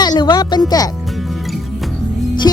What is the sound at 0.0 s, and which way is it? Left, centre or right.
Speech, centre.